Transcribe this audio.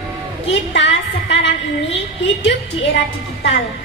Kita sekarang ini hidup di era digital.